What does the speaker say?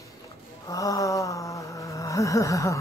Ah.